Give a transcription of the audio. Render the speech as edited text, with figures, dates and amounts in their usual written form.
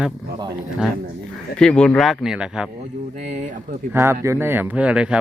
ครับ พี่บุญรักษ์นี่แหละครับ โอ้อยู่ในอำเภอพิบูล ครับอยู่ในอำเภอเลยครับ